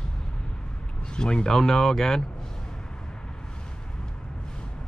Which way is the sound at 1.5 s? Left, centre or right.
Centre.